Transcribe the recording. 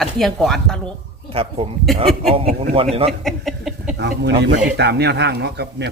อันเอียงก่อนตลก ครับผมเอาหมองมวนๆนี่เนาะ เอามื้อนี้มาติดตามแนวทางเนาะกับแม่